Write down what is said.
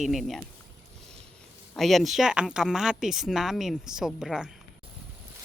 Yan. Ayan siya, ang kamatis namin. Sobra.